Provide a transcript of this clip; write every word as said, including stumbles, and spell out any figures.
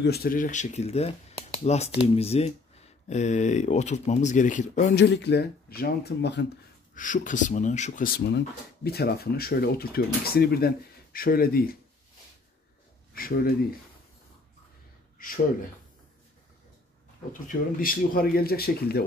Gösterecek şekilde lastiğimizi e, oturtmamız gerekir. Öncelikle jantın bakın şu kısmını, şu kısmının bir tarafını şöyle oturtuyorum. İkisini birden şöyle değil. Şöyle değil. Şöyle oturtuyorum. Dişli yukarı gelecek şekilde.